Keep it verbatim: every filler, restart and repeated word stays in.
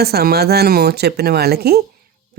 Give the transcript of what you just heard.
సమాధానము చెప్పిన వాళ్ళకి.